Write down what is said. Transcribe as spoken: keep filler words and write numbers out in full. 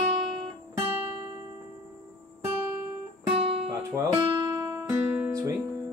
Bar twelve, swing.